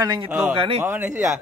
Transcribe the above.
Ning itlogan ni. Oh, ni siya.